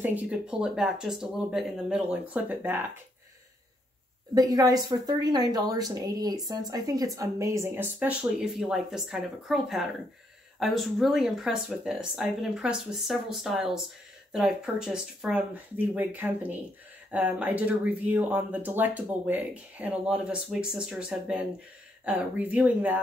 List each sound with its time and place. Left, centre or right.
0.0 s speech: centre
4.3 s a woman's voice: centre